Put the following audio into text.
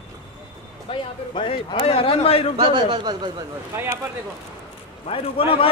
भाई यहाँ पे भाई भाई अरहान भाई रुक जाओ। बस बस बस बस बस बस। भाई यहाँ पर देखो। भाई रुको ना भाई।